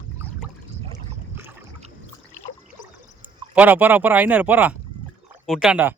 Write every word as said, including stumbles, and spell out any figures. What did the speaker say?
போறா போறா போறா, ஐநாறு போறா. விட்டான்டா.